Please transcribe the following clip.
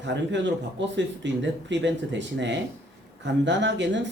다른 표현으로 바꿔 쓸 수도 있는데 prevent 대신에 간단하게는.